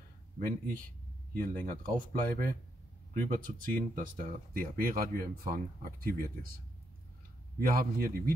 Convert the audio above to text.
Wenn ich hier länger drauf bleibe, rüber zu ziehen, dass der DAB-Radioempfang aktiviert ist. Wir haben hier die